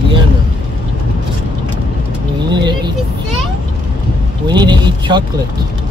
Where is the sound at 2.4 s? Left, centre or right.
Centre.